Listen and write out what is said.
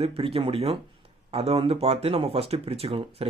பிரிக்க முடியும். அதை வந்து பார்த்து நம்ம ஃபஸ்ட்டு பிரிச்சுக்கணும். சரி.